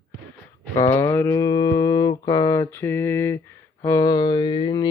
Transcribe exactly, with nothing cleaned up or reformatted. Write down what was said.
কারো কাছে হয়নি।